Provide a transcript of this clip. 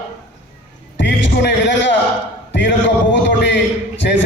తీర్చుకునే విధంగా తీరొక్క పువ్వుతోటి చేసే.